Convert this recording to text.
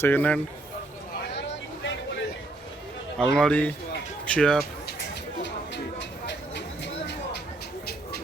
Second hand আলমারি, chair.